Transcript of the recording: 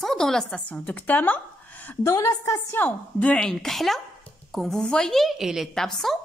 Dans la station de Ktama, dans la station de Ain Kahla, comme vous voyez, il est absent.